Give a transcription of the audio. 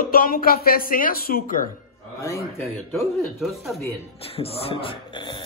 Eu tomo café sem açúcar. Ah, então, eu tô sabendo.